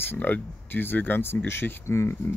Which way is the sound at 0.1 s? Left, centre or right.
Left.